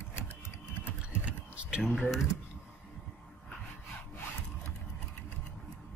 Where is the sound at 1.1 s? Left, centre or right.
Right.